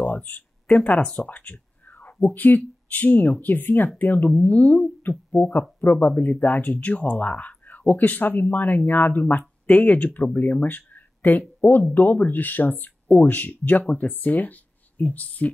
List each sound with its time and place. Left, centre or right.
0.0 s a sound: left
0.7 s speech: left
5.3 s speech: left